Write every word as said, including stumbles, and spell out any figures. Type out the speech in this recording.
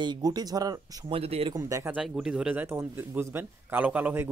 এই গুটি ঝরার সময় যদি এরকম দেখা যায়, গুটি ঝরে যায়, তখন বুঝবেন কালো কালো হয়ে।